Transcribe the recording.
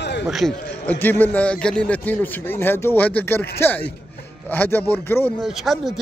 ما كاينش. انت من قال لنا 72 هذا، وهذا قالك تاعي هذا بورقرون شحال؟